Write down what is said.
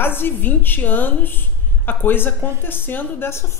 Quase 20 anos a coisa acontecendo dessa